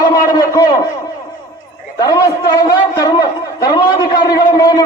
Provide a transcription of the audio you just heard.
ಮಾಡಬೇಕು. ಧರ್ಮಸ್ಥಳದ ಧರ್ಮಾಧಿಕಾರಿಗಳ ಮೇಲೆ.